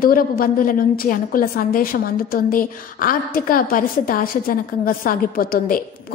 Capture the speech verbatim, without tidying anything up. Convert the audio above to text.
దూరపు బంధువుల నుంచి అనుకూల సందేశం అందుతుంది. ఆర్థిక పరిస్థితి ఆశాజనకంగా సాగిపోతుంది.